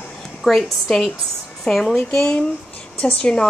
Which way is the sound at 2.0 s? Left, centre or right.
Centre.